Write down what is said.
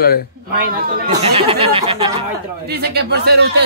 Dice que por ser usted.